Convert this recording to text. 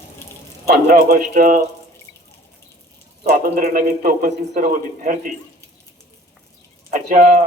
15 August स्वातंत्र्यानिमित्त उपस्थित सर्व विद्यार्थी, आजच्या.